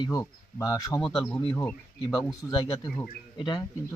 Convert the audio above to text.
হোক বা সমতল ভূমি হোক কিংবা উঁচু জায়গাতে হোক, এটা কিন্তু।